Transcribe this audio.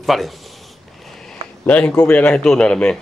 Väliin. Näihin kuviin ja näihin tunnelmiin.